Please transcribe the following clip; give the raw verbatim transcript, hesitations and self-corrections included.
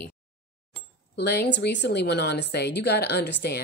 Lanez recently went on to say, you gotta understand,